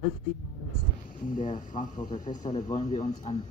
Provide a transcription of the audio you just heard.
Halbfinals in der Frankfurter Festhalle wollen wir uns an.